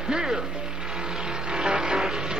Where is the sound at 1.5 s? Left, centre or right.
Centre.